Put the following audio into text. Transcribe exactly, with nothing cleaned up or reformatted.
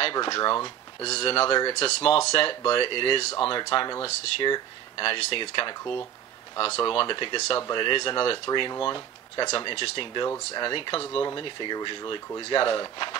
Cyberdrone. This is another, it's a small set, but it is on the retirement list this year, and I just think it's kind of cool. Uh, so we wanted to pick this up, but it is another three in one. It's got some interesting builds, and I think it comes with a little minifigure, which is really cool. He's got a